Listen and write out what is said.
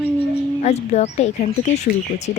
আজ ব্লগটা এখান থেকেই শুরু করছি।